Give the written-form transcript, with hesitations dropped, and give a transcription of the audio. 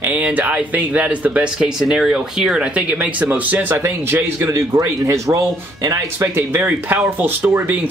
And I think that is the best case scenario here, and I think it makes the most sense. I think Jey's going to do great in his role, and I expect a very powerful story being